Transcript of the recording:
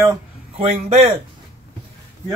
Queen bed.